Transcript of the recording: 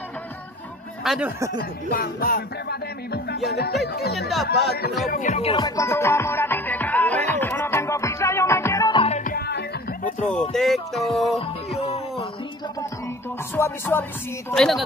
Ano? Bang, bang. Yan, ganyan dapat. Otro. Take two. Yun. Suabe, suavecito. Ay,